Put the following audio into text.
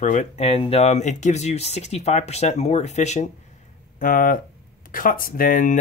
Through it, and it gives you 65% more efficient cuts than